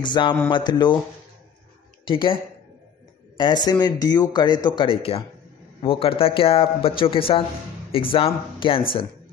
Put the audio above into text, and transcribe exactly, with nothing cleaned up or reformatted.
Exam मत लो, ठीक है। ऐसे में डी यू करे तो करे क्या, वो करता क्या आप बच्चों के साथ, एग्ज़ाम कैंसिल।